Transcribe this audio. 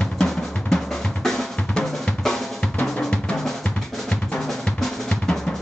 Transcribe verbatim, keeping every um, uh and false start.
(no speech)